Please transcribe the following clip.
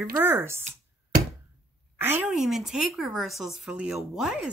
Reverse. I don't even take reversals for Leo. What is